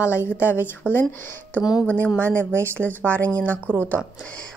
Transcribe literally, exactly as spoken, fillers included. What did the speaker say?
Їх дев'ять хвилин, тому вони в мене вийшли зварені на круто.